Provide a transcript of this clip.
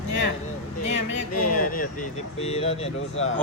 เนี่ยไม่ใช่โกหก นี่40 ปีแล้วเนี่ยดูซ่า